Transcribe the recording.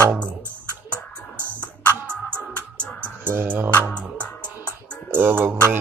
Homie. Fan homie. Elevate.